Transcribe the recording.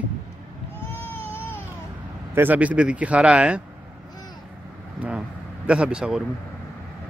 Θες να μπεις στην παιδική χαρά, ε; Να. Δεν θα μπεις, αγόρι μου.